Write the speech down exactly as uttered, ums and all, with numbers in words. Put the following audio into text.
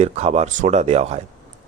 খাবার সোডা দেওয়া হয়।